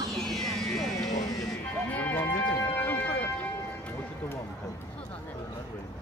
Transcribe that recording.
もうちょっと。そうだね。